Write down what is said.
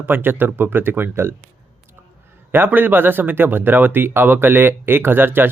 75 रुपये प्रति क्विंटल. यापुढील बाजार समिती भद्रावती. आवकले 1400.